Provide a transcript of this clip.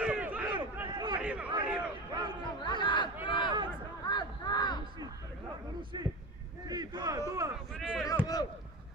Sì, tua, tua!